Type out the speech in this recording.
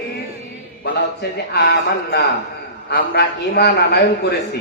বলা হচ্ছে যে আমান্না, আমরা ঈমান আনয়ন করেছি।